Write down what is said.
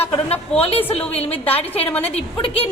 అక్కడున్న పోలీసులు వీళ్ళ మీద దాడి చేయడం అనేది ఇప్పటికీ.